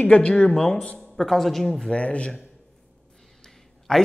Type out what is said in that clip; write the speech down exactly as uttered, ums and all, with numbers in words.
De irmãos por causa de inveja. Aí